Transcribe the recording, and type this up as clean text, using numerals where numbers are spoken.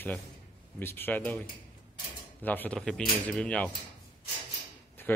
By sprzedał i zawsze trochę pieniędzy bym miał. Tylko